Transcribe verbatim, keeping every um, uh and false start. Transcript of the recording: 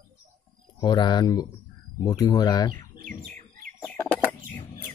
हो रहा है, बूटिंग हो रहा है।